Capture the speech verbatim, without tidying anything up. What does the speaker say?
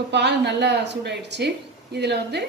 இப்போ பால் நல்லா சூடாயிடுச்சு. இதில் வந்து